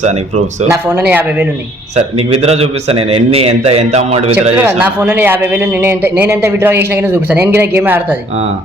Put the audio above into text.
నీకు ప్రూఫ్స్. నా ఫోన్లోనే 50,000 ఉన్నాయి. సరే, నీకు విత్డ్రా చూపిస్తాను నేను. ఎంత అమౌంట్ విత్డ్రా చెప్తున్నా కదా, నా ఫోన్లోనే 50,000. నేను ఎంత విత్డ్రా చేసినా కానీ చూపిస్తాను. నేను గిన గేమ్ ఆడుతుంది.